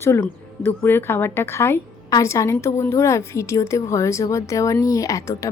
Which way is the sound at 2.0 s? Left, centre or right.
Left.